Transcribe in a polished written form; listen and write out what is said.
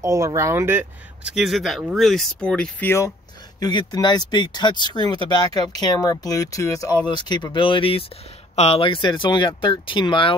all around it, which gives it that really sporty feel. You'll get the nice big touchscreen with a backup camera, Bluetooth, all those capabilities. Like I said, it's only got 13 miles.